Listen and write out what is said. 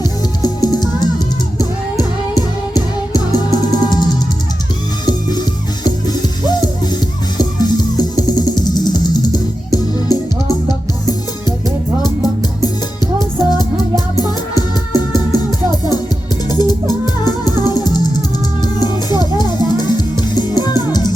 ของโสดให้อย่ามา โสดจ้ะสิพาย โสดได้จ้า